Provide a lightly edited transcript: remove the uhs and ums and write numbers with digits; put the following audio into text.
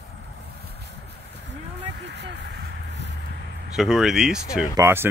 No more pizza. So who are these two? Boston.